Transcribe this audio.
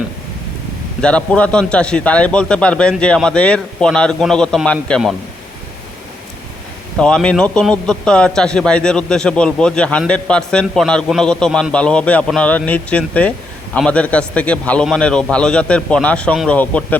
যারা পুরাতন চাষি তারাই বলতে পারবেন যে আমাদের পোনার গুণগত মান কেমন। তো আমি নতুন উদ্যোক্তা চাষি ভাইদের উদ্দেশ্যে বলবো যে 100% পোনার গুণগত মান ভালো হবে। আপনারা নিশ্চিন্তে আমাদের কাছ থেকে ভালো মানের ও ভালো জাতের পোনা সংগ্রহ করতে।